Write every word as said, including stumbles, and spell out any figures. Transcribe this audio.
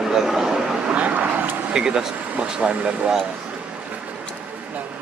គេគេដល់បោះស្វ័យម្លឹងក្បាល។